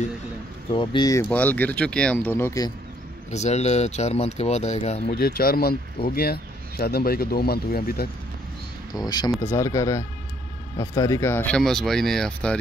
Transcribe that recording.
तो अभी बाल गिर चुके हैं हम दोनों के। रिज़ल्ट 4 मंथ के बाद आएगा। मुझे 4 मंथ हो गए हैं, शादम भाई को 2 मंथ हुए हैं अभी तक। तो शम इंतज़ार कर रहा है अफ्तारी का। शमस भाई ने अफ्तारी।